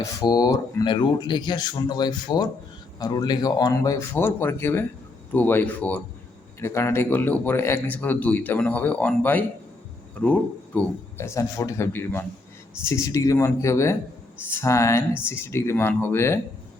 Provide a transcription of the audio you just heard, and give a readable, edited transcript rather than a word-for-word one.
Four, মানে root লিখে 0 by 4, root লিখে 1 বাই 4, পরে কী হবে? 2 বাই 4। এটা কাটাকাটি করলে উপরে এক, নিচে কত? দুই। তার মানে হবে 1 by root 2 sine 45 degree মান। 60 ডিগ্রি মান কী হবে? সাইন 60 ডিগ্রি মান হবে।